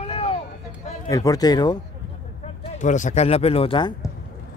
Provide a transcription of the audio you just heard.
El portero para sacar la pelota.